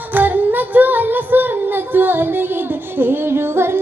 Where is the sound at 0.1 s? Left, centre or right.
Right.